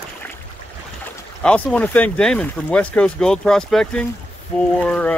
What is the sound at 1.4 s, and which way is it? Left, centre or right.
Speech, centre.